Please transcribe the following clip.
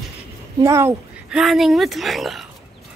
Now, running with Mango.